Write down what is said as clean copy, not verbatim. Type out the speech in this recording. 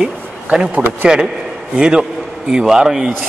కానీ ఇప్పుడు వచ్చాడు, ఏదో ఈ వారం ఈ.